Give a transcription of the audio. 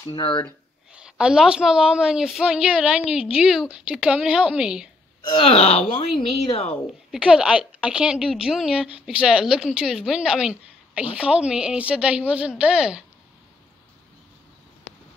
Nerd. I lost my llama in your front yard. I need you to come and help me. Ugh, why me though? Because I can't do Junior because I looked into his window. I mean, he called me and he said that he wasn't there.